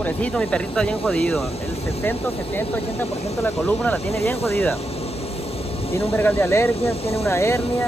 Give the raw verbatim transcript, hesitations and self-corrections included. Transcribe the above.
Pobrecito, mi perrito está bien jodido. El sesenta, setenta, ochenta por ciento de la columna la tiene bien jodida. Tiene un vergal de alergias, tiene una hernia.